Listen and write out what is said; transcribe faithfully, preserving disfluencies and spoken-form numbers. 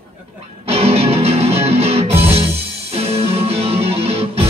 (no speech)